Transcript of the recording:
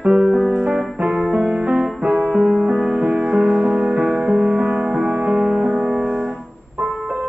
(no speech)